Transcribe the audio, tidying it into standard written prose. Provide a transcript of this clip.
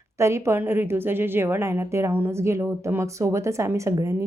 तरी पण रितूचं जे जेवण आहे ना ते राहूनच गेलं होतं. मग सोबतच आम्ही सगळ्यांनी.